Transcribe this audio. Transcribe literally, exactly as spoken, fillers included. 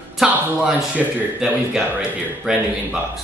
Top of the line shifter that we've got right here, brand new in box.